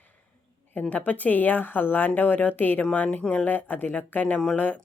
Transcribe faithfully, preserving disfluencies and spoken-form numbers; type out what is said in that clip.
എന്താ ചെയ്യുക, അള്ളാന്റെ ഓരോ തീരുമാനങ്ങൾ, അതിലൊക്കെ നമ്മൾ.